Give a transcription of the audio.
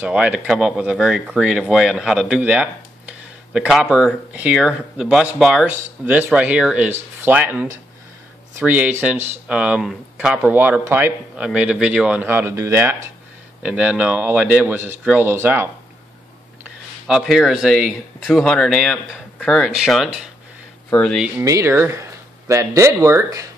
So I had to come up with a very creative way on how to do that. The copper here, the bus bars, this right here is flattened 3/8 inch copper water pipe. I made a video on how to do that. And then all I did was just drill those out. Up here is a 200 amp current shunt for the meter that did work.